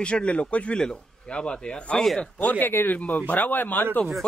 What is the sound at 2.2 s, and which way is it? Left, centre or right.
Speech, left.